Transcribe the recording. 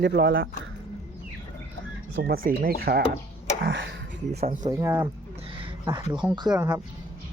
เรียบร้อยแล้ว ส่งภาษีไม่ขาด สีสันสวยงาม อ่ะดูห้องเครื่องครับ